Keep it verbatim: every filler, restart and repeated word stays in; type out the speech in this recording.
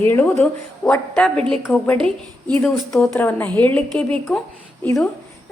ಹೇಳುವುದು ಒಟ್ಟ ಬಿಡ್ಲಿಕ್ಕೆ ಹೋಗಬೇಡ್ರಿ. ಇದು ಸ್ತೋತ್ರವನ್ನು ಹೇಳಲಿಕ್ಕೆ ಬೇಕು. ಇದು.